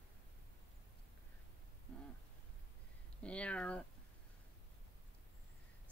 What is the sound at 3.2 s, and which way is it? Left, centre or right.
Speech, centre.